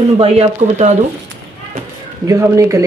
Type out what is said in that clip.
लंबाई आपको बता दूं, जो हमने गले।